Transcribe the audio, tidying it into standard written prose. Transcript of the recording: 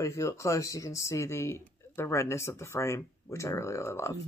But if you look close, you can see the redness of the frame, which I really, really love.